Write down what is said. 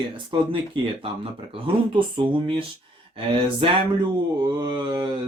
Складники, там, наприклад, ґрунтосуміш, землю.